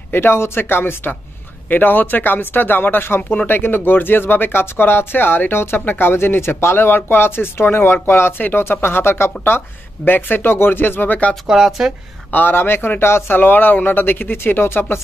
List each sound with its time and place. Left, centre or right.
0.1 s speech: left
11.4 s speech: centre
12.3 s speech: left